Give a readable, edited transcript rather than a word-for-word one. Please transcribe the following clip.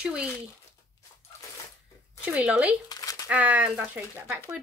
Chewy lolly, and I'll show you that backwards.